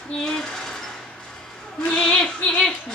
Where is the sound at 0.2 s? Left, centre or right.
Centre.